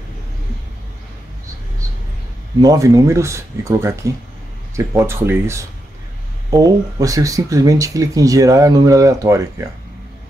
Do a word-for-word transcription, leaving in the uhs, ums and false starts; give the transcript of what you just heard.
Nove números e colocar aqui. Você pode escolher isso. Ou você simplesmente clica em gerar número aleatório aqui, ó.